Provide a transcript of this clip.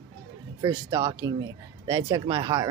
For stalking me. They took my heart.